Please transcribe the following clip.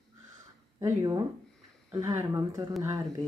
اليوم نهار ممطر ونهار.